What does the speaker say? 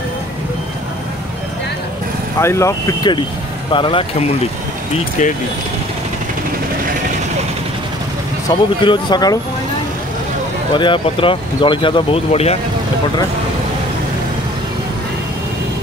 I love PKD, Paralakhemundi PKD। ସବୁ ବିକ୍ରି ହେଉଛି ସକାଳୁ, ପରିବା ପତ୍ର, ଜଳଖିଆ ତ ବହୁତ ବଢ଼ିଆ ଏପଟରେ।